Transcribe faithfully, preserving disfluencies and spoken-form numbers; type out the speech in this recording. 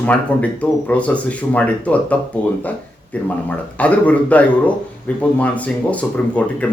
ಮಾಡ್ಕೊಂಡಿತ್ತು, process issue ಮಾಡಿತ್ತು, ಅದು ತಪ್ಪು ಅಂತ ತೀರ್ಮಾನ ಮಾಡುತ್ತೆ. ಅದ್ರ ವಿರುದ್ಧ ಇವರು ರಿಪುದಮನ್ ಸಿಂಗು ಸುಪ್ರೀಂ ಕೋರ್ಟಿಗೆ.